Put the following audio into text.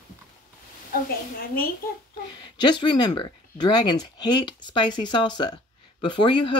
Okay, my makeup. Just remember, dragons hate spicy salsa. Before you